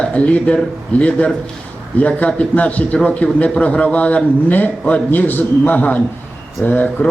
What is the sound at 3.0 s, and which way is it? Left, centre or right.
A man's voice, left.